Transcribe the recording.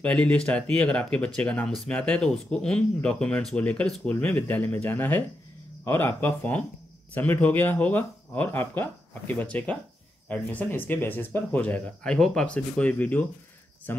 पहली लिस्ट आती है, अगर आपके बच्चे का नाम उसमें आता है तो उसको उन डॉक्यूमेंट्स को लेकर स्कूल में, विद्यालय में जाना है और आपका फॉर्म सबमिट हो गया होगा और आपके बच्चे का एडमिशन इसके बेसिस पर हो जाएगा। I hope आप सभी को ये वीडियो समझ।